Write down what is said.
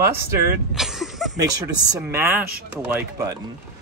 Mustard. Make sure to smash the like button.